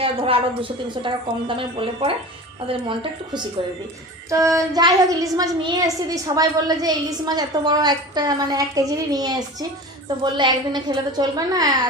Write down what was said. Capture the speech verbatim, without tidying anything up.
ধরো আরও দুশো তিনশো টাকা কম দামে বলে পরে তাদের মনটা একটু খুশি করে দিই। তো যাই হোক, ইলিশ মাছ নিয়ে এসেছি। দিয়ে সবাই বললো যে ইলিশ মাছ এত বড় একটা, মানে এক কেজিরই নিয়ে এসেছি। তো বললো একদিনে খেলে তো চলবে না।